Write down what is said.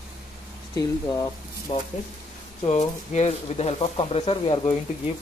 Steel boxes. So here with the help of compressor we are going to give